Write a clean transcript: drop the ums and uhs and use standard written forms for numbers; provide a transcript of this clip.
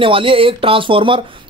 वाली है एक ट्रांसफार्मर।